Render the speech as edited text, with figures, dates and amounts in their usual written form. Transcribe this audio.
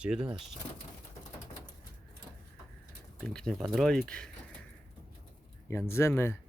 11. Piękny Van Roik, Janzeny.